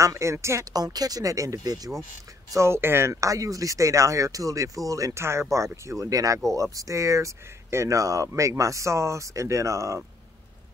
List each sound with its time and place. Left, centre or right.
0.0 s speech: right
0.7 s speech: right
2.5 s speech: right